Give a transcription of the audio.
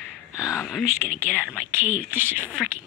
I'm just gonna get out of my cave. This is freaking